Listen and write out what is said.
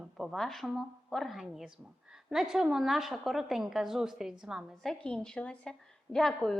По вашому організму. На цьому наша коротенька зустріч з вами закінчилася. Дякую.